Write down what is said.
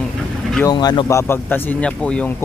Yung ano, babagtasin niya po yung